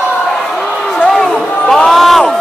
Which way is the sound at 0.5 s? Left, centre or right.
Centre.